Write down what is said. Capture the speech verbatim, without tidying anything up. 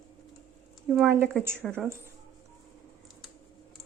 Yuvarlak açıyoruz.